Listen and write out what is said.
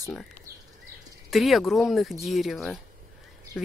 Три огромных дерева.